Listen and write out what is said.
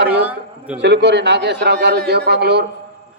చిలుకూరి నాగేశ్వరరావు గారు జయపంగళూరు.